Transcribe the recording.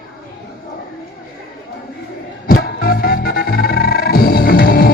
(no speech)